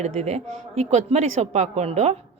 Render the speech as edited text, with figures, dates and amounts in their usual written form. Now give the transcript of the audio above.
ಹಿಡ್ದಿದೆ. ಈ ಕೊತ್ತಂಬರಿ ಸೊಪ್ಪು ಹಾಕ್ಕೊಂಡು.